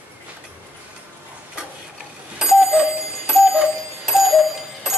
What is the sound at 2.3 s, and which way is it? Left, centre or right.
Alarm clock, centre.